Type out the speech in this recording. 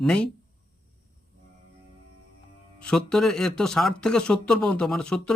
নেই। 70-এর তো 60 থেকে 70 পর্যন্ত, মানে 70।